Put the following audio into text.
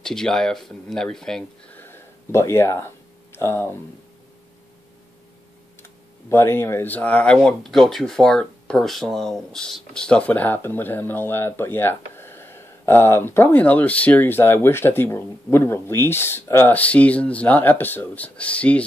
TGIF and everything. But yeah. But anyways, I won't go too far personal stuff would happen with him and all that. But yeah. Probably another series that I wish that they would release seasons, not episodes, seasons.